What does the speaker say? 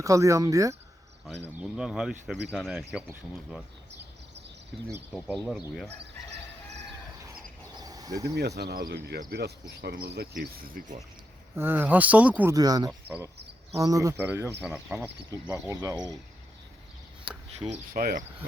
Yakalayam diye. Aynen. Bundan hariç de bir tane erkek kuşumuz var. Şimdi toparlar bu ya. Dedim ya sana az önce, biraz kuşlarımızda keyifsizlik var. Hastalık vurdu yani. Hastalık. Anladım. Göstereceğim sana. Kanat tutup bak orada o şu sağ.